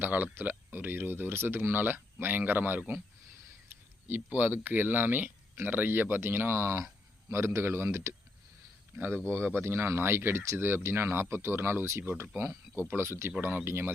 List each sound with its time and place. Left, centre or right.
0.0 s speech: right